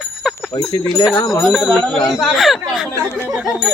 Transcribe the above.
पैसे दिले ना म्हणून तर विकला.